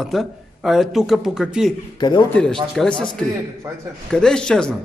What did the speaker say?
А е тук по какви? Къде отидеш? Къде се скри? Къде изчезна?